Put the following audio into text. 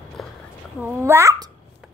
What?